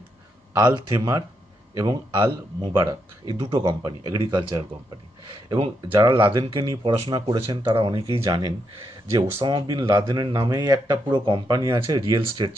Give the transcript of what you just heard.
আল থেমার এবং আল মুবারক, এই দুটো company agricultural company. এবং যারা লাদেনকে নিয়ে পড়াশোনা করেছেন তারা অনেকেই জানেন যে ওসামা বিন লাদেনের নামেই একটা পুরো কোম্পানি আছে, রিয়েল এস্টেট।